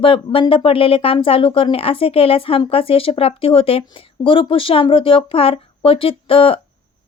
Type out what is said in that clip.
बंद पडलेले काम चालू करणे असे केल्यास हमखास यशप्राप्ती होते. गुरुपुष्य अमृत योग फार क्वचित.